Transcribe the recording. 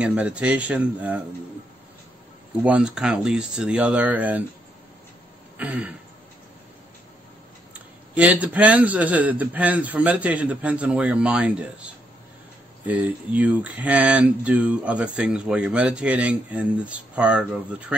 And meditation. One kind of leads to the other, and it depends. As I said, it depends. For meditation, it depends on where your mind is. You can do other things while you're meditating, and it's part of the training.